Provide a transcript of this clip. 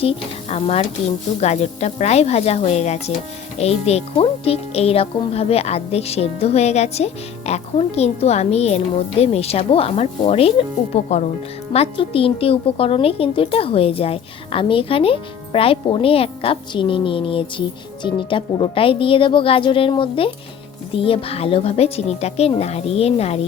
আমার কিন্তু গাজরটা প্রায় ভাজা হয়ে গেছে। এই দেখুন, ঠিক এই রকমভাবে অর্ধেক সেদ্ধ হয়ে গেছে। এখন কিন্তু আমি এর মধ্যে মেশাবো আমার পরের উপকরণ। মাত্র তিনটে উপকরণে কিন্তু এটা হয়ে যায়। আমি এখানে প্রায় 0.75 কাপ চিনি নিয়ে নিয়েছি। চিনিটা পুরোটাই দিয়ে দেবো গাজরের মধ্যে। দিয়ে ভালোভাবে চিনিটাকে নাড়িয়ে নাড়িয়ে।